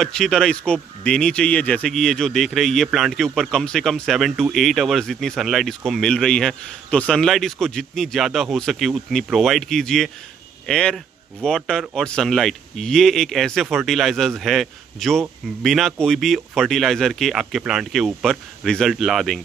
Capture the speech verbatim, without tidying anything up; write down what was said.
अच्छी तरह इसको देनी चाहिए। जैसे कि ये जो देख रहे हैं, ये प्लांट के ऊपर कम से कम seven to eight hours जितनी सनलाइट इसको मिल रही है, तो सनलाइट इसको जितनी ज़्यादा हो सके उतनी प्रोवाइड कीजिए। एयर, वाटर और सनलाइट ये एक ऐसे फर्टिलाइज़र्स है जो बिना कोई भी फर्टिलाइज़र के आपके प्लांट के ऊपर रिजल्ट ला देंगे।